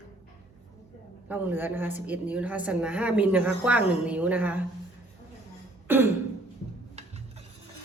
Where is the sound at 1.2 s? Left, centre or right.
Centre.